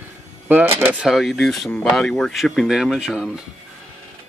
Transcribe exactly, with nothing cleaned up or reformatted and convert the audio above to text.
But that's how you do some bodywork shipping damage on.